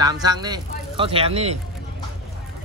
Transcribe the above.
ตามสั่งนี่ เขาแถมนี่